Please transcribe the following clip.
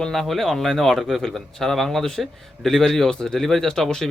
না হলে অনলাইনে অর্ডার করে ফেলবেন। সারা বাংলাদেশে ডেলিভারি ব্যবস্থা আছে। ডেলিভারি চার্জটা অবশ্যই।